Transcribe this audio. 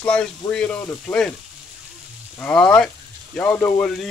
Sliced bread on the planet. All right. Y'all know what it